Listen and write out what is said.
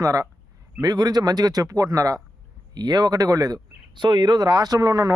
మీ గురించి మంచిగా చెప్పుకుంటున్నారా? ఏ ఒక్కటి కూడా లేదు. సో ఈరోజు రాష్ట్రంలో ఉన్న